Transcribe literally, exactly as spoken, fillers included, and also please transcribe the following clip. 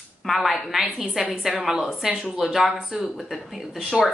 My like nineteen seventy-seven, my little essentials little jogging suit with the, the shorts.